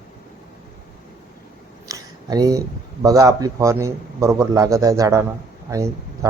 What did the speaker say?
आणि बघा, आपली फवारणी बरोबर लागत आहे झाडांना आणि.